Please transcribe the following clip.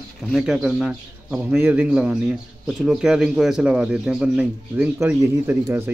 हमें क्या करना है, अब हमें ये रिंग लगानी है। कुछ लोग क्या रिंग को ऐसे लगा देते हैं, पर नहीं, रिंग का यही तरीका है सही।